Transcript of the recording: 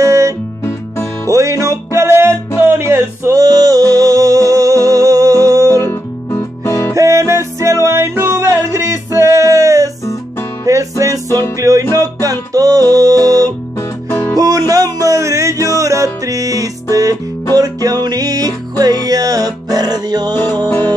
Hoy no calentó ni el sol. En el cielo hay nubes grises, el cenzontle hoy no cantó. Una madre llora triste porque a un hijo ella perdió.